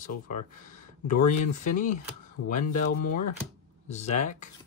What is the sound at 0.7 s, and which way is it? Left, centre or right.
Speech, centre.